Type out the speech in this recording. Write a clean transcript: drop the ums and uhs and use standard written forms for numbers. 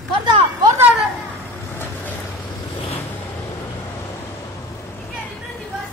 Guarda, guardate!